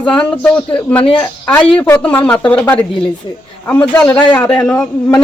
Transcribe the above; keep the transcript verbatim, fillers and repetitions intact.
জাহান তো মানে আই প্রথম আর মাথা বাড়ি দিয়ে লেছে আমার জালেরা আর এন মানে।